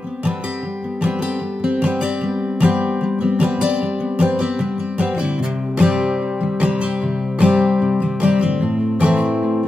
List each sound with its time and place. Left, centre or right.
1.6 s music: right
5.8 s music: right
8.0 s music: right